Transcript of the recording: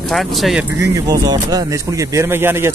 Qanchaga bugungi bozorda necha pulga bermaganiga.